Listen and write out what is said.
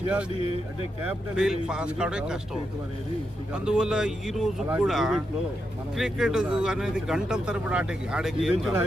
అంటే capital pass కావడం కష్టం. అందువల్ల ఈ రోజు కూడా క్రికెట్ అనేది గంటల తరబడి ఆడే గేమ్.